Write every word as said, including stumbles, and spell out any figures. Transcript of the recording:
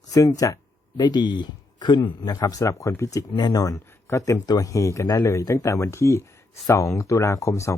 ซึ่งจะได้ดีขึ้นนะครับสำหรับคนพิจิกแน่นอน ก็เต็มตัวเฮกันได้เลย ตั้งแต่วันที่ สอง ตุลาคม